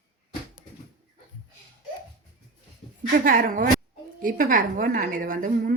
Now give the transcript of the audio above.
இப்போ பாருங்க, நான் இதை வந்து